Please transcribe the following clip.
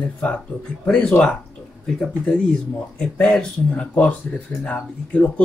Nel fatto che, preso atto che il capitalismo è perso in una corsa irrefrenabile che lo